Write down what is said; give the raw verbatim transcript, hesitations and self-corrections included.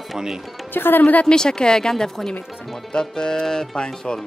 افغانی. چقدر مدت می‌شه که گند افغانی میدوزید؟ مدت پنج سال.